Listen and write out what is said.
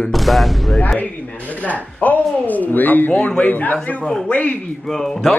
In the back, right? Wavy, man. Look at that. Oh! Wavy, I'm born wavy. That's the problem. Wavy, bro.